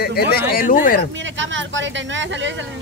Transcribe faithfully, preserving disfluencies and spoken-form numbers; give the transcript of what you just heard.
El, el Uber. Mire, cámara, el cuarenta y nueve salió y salió.